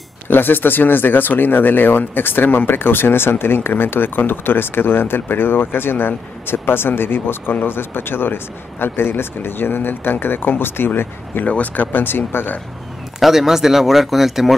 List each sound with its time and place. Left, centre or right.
0.3 s speech: left
11.4 s speech: left
13.2 s speech: centre